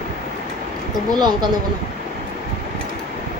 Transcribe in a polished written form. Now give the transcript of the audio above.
তবুও লঙ্কা নেবো না।